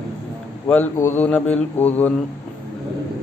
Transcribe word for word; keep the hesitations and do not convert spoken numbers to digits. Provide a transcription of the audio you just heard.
والأذن بالأذن.